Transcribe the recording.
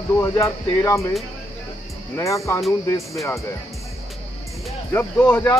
2013 में नया कानून देश में आ गया। जब 2000।